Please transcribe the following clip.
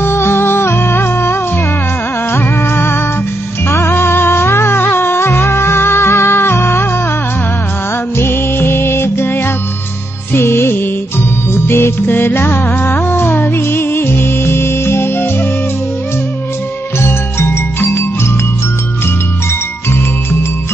මේඝයක් සේ හුදෙකලාවේ.